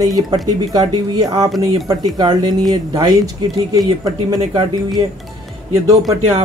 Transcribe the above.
ये पट्टी भी काटी हुई है, आपने ये पट्टी काट लेनी है 2.5 इंच की, ठीक है। ये पट्टी मैंने काटी हुई है, ये दो पट्टियाँ।